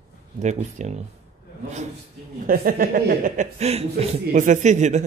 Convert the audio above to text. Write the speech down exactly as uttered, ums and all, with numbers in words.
За яку стіну? Она будет в стене. В стене. У соседей. У соседей, да?